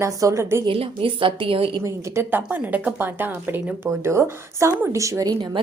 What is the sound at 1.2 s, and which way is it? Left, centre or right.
Speech, right.